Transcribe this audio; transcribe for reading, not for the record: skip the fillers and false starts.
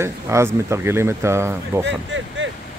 אז מתרגלים את הבוחן.